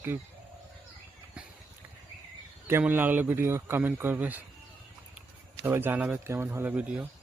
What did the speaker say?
কেমন লাগলো video comment করবে, সবাই জানাবে কেমন হলো ভিডিও।